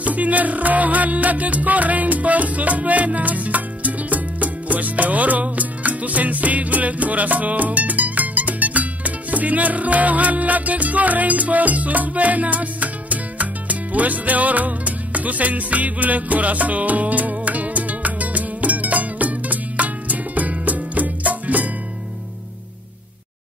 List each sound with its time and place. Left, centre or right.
0.0 s music: right